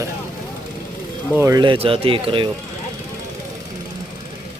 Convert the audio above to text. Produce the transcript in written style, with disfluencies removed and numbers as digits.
ತುಂಬ ಒಳ್ಳೆ ಜಾತಿ ಕರ ಇವು.